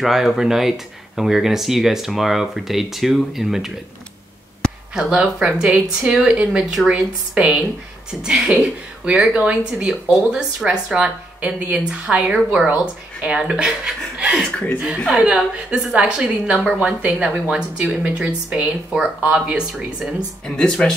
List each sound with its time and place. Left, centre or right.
0.0 s speech: centre
4.9 s a woman's voice: centre
20.4 s speech: centre